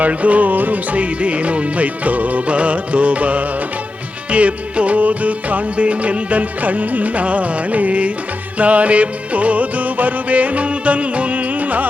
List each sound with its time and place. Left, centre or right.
0.0 s music: right